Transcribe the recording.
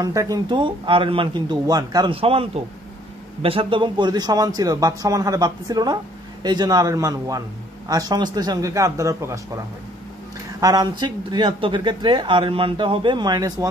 মানটা কিন্তু আর এর মান কিন্তু 1, কারণ সমান তো, ব্যাসার্ধ এবং পরিধি সমান ছিল বা সমান হারে বাড়তেছিল না, এই জন্য আর এর মান 1। আর সংশ্লেষাঙ্ককে আর দ্বারা প্রকাশ করা হয়। আর আংশিক ঋণাত্মকের ক্ষেত্রে আর এর মানটা হবে -1।